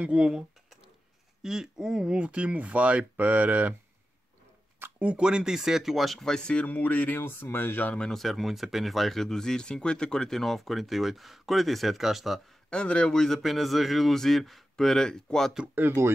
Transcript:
Golo. E o último vai para o 47, eu acho que vai ser Moreirense, mas já não serve muito, apenas vai reduzir. 50, 49, 48, 47, cá está. André Luiz apenas a reduzir para 4-2.